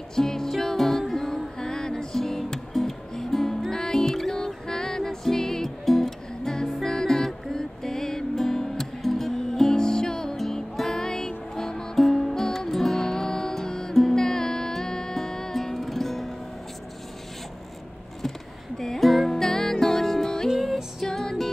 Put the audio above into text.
日常の話、恋愛の話、話さなくても一緒にいたいとも思うんだ。出会ったあの日も一緒に。